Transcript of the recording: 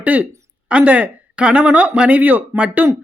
அந்த கணவனோ மனைவியோ மட்டும்.